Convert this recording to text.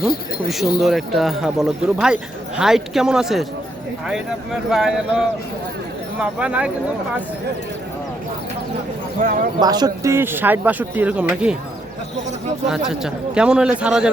খুবই সুন্দর একটা বলদ গরু। ভাই, হাইট কেমন আছে? হাইট আপনার ভাই হলো মাপা নাই, কিন্তু 5 62, 60, 62 এরকম নাকি? আচ্ছা আচ্ছা, কেমন হলে ছাড়া যাবে?